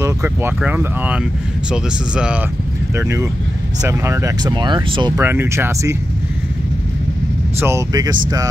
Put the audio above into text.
Little quick walk around on, so this is their new 700 XMR, so brand new chassis. So biggest